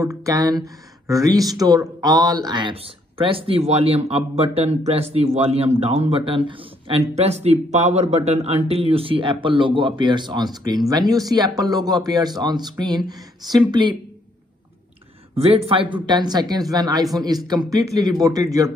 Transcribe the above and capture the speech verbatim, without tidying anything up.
Can restore all apps. Press the volume up button, press the volume down button, and press the power button until you see Apple logo appears on screen. When you see Apple logo appears on screen, simply wait five to ten seconds. When iPhone is completely rebooted, your